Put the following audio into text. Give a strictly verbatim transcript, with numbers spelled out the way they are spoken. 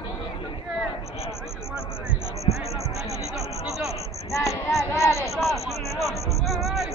Dale, dale, dale.